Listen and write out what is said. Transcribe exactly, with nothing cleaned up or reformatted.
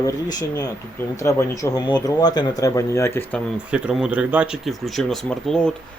Рішення, тобто не треба нічого мудрувати, не треба ніяких там хитромудрих датчиків, включив на Smart Load.